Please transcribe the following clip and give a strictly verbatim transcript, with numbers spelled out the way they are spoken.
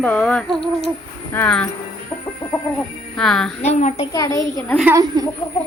പോവാ. ആ ആ. മുട്ടയ്ക്ക് അടയിരിക്കണതാണ്.